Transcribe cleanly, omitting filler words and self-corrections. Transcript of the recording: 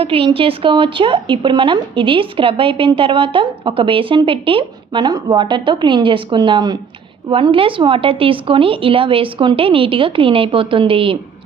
Clean చేసుకోవచ్చు. ఇప్పుడు మనం ఇది స్క్రబ్ అయిపోయిన తర్వాత ఒక బేసిన్ పెట్టి మనం వాటర్తో క్లీన్ చేసుకుందాం. 1 గ్లాస్ వాటర్ తీసుకొని ఇలా వేసుకుంటే నీట్గా క్లీన్ అయిపోతుంది.